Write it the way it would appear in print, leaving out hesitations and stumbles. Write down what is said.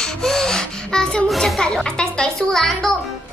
Hace mucha calor. Hasta estoy sudando.